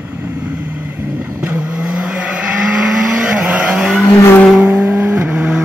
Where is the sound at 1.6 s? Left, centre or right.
Centre.